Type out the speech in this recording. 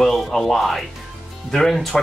World a lie? They're in